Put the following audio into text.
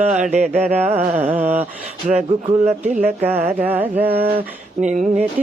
ఆడెదరా రఘుకుల తిలకారా నిన్నెతి.